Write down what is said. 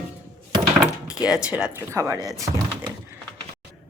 কি আছে রাত্রে খাবারে আজকে আমাদের?